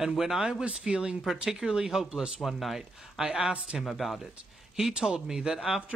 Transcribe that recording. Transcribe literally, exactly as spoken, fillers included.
And when I was feeling particularly hopeless one night, I asked him about it. He told me that after.